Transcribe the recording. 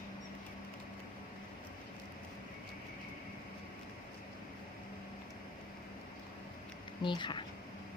นี่ค่ะ